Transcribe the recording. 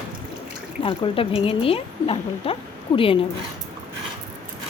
নারকোলটা ভেঙে নিয়ে নারকোলটা কুড়িয়ে নেব।